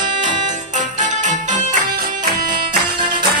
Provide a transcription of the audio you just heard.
(no speech)